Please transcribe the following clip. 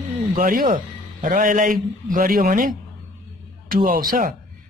गरियो र यसलाई गरियो भने 2 आउँछ।